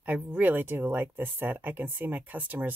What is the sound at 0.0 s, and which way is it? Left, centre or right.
Speech, right.